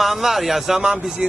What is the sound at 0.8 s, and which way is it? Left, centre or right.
Speech, centre.